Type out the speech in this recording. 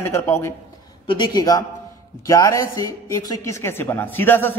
कर पाओगे। तो देखिएगा 11 से 121 कैसे बना, सीधा सा।